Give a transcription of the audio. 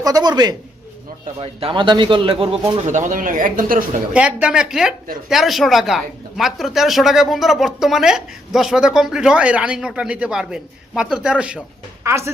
কত পড়বে? নটটা ভাই দামাদামি করলে পড়বো 1500, দামাদামি লাগে একদম 1300 টাকা ভাই। একদম এক রেট 1300 টাকা। একদম। মাত্র 1300 টাকায় বন্ধুরা বর্তমানে 10 পাতা কমপ্লিট হয় এই রানিং নটটা নিতে পারবেন মাত্র 1300। আর।